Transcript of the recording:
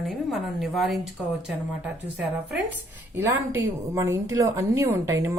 అనేవి మనం నివారించుకోవచ్చు అనమాట. చూసారా ఫ్రెండ్స్, ఇలాంటి మన ఇంటిలో అన్నీ ఉంటాయి.